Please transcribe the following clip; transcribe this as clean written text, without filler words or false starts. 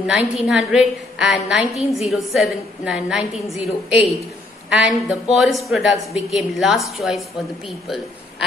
1900 and 1907 and 1908, and the forest products became last choice for the people.